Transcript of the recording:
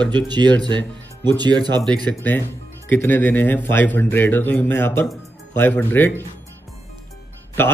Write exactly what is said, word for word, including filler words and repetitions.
जो चेयर्स हैं वो चेयर्स आप देख सकते हैं कितने देने हैं, फाइव हंड्रेड है। तो मैं यहाँ पर फाइव हंड्रेड।